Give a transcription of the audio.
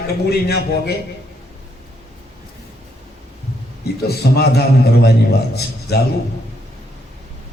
ટબુડી ના ભોગે. એ તો સમાધાન કરવાની વાત છે. ચાલુ.